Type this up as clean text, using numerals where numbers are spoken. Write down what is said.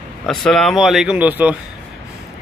अस्सलामुअलैकुम दोस्तों।